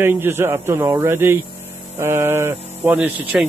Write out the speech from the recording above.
Changes that I've done already. One is to change